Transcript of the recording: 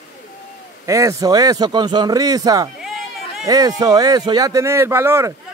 Eso, eso, con sonrisa. Eso, eso, ya tenés el valor.